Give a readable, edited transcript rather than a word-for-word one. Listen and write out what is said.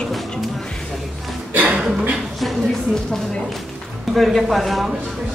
Bölgə aparıram.